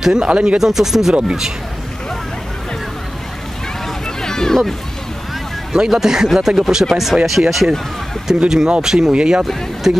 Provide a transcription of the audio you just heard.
Tym, ale nie wiedzą, co z tym zrobić. No i dlatego, proszę Państwa, ja się tym ludźmi mało przejmuję. Ja tych